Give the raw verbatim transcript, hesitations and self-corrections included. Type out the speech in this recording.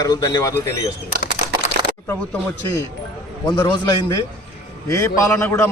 ధన్యవాదాలు తెలియజేస్తున్నాను. ప్రభుత్వం వచ్చి వంద రోజులైంది. ఏ పాలన కూడా.